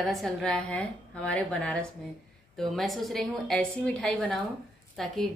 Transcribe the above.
ज़्यादा चल रहा है हमारे बनारस में, तो मैं सोच रही हूँ ऐसी मिठाई बनाऊँ ताकि।